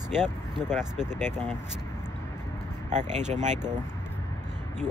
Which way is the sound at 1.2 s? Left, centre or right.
Centre.